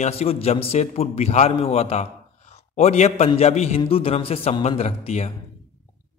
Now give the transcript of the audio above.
को जमशेदपुर बिहार में हुआ था और यह पंजाबी हिंदू धर्म से संबंध रखती है।